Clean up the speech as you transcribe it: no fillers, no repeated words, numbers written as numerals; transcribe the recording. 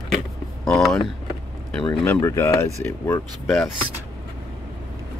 On, and remember guys, it works best.